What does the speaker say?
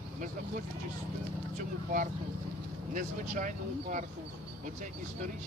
Ми, знаходячись тут, в цьому парку, незвичайному парку, бо це історичний.